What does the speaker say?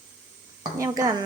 ഇനി നമുക്ക്